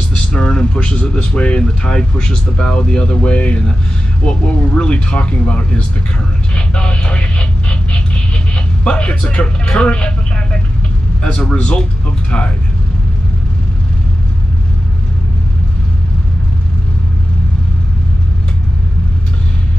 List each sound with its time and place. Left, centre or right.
0.1 s vehicle: left
0.5 s speech: left
6.5 s radio: left
8.5 s speech: left
11.6 s speech: left